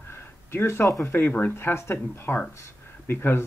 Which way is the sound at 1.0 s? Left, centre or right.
Left.